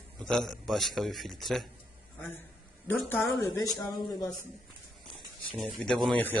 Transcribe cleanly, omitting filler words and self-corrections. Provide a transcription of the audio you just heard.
Bu da başka bir filtre. Hani 4 tane oluyor, 5 tane oluyor aslında. Şimdi bir de bunu yıkayalım.